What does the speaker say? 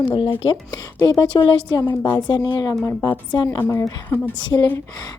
সুন্দর লাগে। তো এবার চলে আসছি আমার বাজানের, আমার বাপজান, আমার ছেলের।